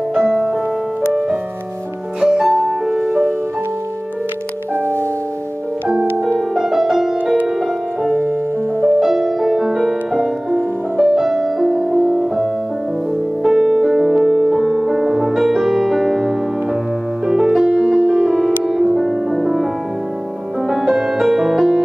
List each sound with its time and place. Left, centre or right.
0.1 s music: centre
2.1 s music: centre
6.5 s music: centre
8.8 s music: centre
20.7 s music: centre